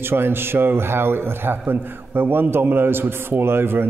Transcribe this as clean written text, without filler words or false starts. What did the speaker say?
Try and show how it would happen, where one dominoes would fall over.